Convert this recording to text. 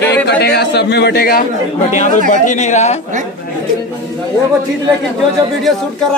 Cake कटेगा, सब में बटेगा, बट यहाँ पे बट ही नहीं रहा है। वो चीज, लेकिन जो जो वीडियो शूट कर रहा।